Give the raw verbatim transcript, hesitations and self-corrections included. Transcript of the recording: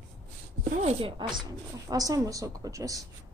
I like it last time though. Last time was so gorgeous.